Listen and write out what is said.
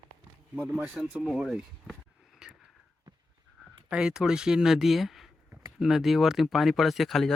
मधमाशांचं मोहळ आहे. काही थोडीशी नदी आहे, नदीवरती पाणी पडत ते खाली.